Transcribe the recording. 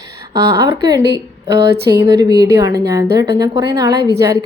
അവർക്ക് വേണ്ടി ചെയ്യുന്നൊരു വീഡിയോ ആണ് ഞാനിത് കേട്ടോ. ഞാൻ കുറേ നാളായി വിചാരിക്കുന്നു.